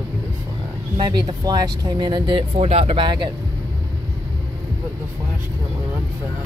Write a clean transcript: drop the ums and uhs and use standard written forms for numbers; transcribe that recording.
Maybe the Flash. Maybe the Flash came in and did it for Dr. Baggett. But the Flash can't run fast.